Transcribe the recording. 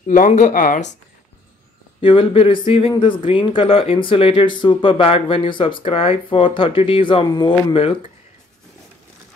Longer hours. You will be receiving this green color insulated super bag when you subscribe for 30 days or more milk.